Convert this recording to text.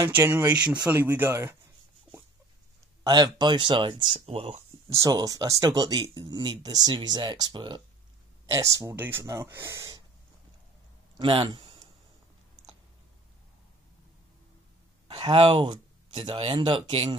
Generation fully we go. I have both sides. Well, sort of. I still got need the Series X, but S will do for now. Man. How did I end up getting